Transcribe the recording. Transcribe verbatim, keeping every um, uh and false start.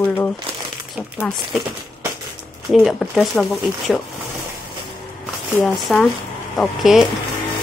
Puluh plastik. Ini enggak pedas, lombok hijau biasa, toge.